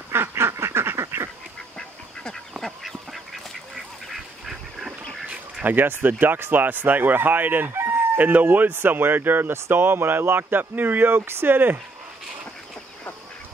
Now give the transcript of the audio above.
I guess the ducks last night were hiding in the woods somewhere during the storm when I locked up New York City.